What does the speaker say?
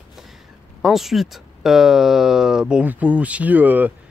Ensuite, bon, vous pouvez aussi